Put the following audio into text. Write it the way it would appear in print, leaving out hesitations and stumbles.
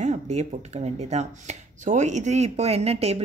அப்படியே போட்டுக்க வேண்டியதான். ஸோ இது இப்போ என்ன டேபிள்?